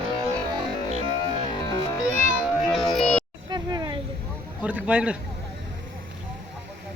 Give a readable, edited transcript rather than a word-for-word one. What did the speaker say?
वरती बाईकडं.